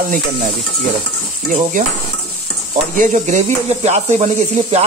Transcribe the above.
नहीं करना है अभी। ये हो गया। और ये जो ग्रेवी है ये प्याज से ही बनेगी, इसलिए प्याज।